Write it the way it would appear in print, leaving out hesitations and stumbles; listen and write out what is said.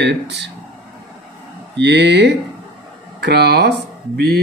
A cross B.